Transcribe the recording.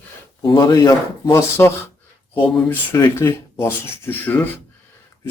Bunları yapmazsak kombimiz sürekli basınç düşürür.